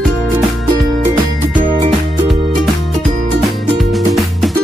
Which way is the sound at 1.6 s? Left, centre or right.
Right.